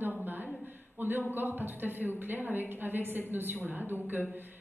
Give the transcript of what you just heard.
Normal. On n'est encore pas tout à fait au clair avec cette notion-là. Donc,